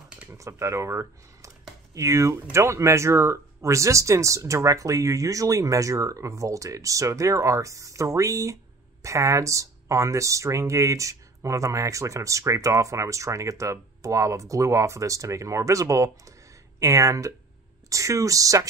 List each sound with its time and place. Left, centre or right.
0.3 s speech: right